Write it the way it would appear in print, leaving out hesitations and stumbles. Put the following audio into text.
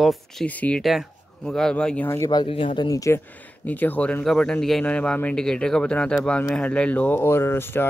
Soft सी seat है। बाद यहाँ की बात करें, यहाँ तो नीचे नीचे हॉर्न का बटन दिया इन्होंने, बाद में इंडिकेटर का बटन आता है, बाद में हेडलाइट लो और स्टार्ट।